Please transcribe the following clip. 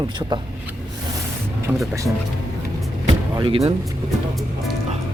미쳤다. 평졌다 신형. 아, 여기는.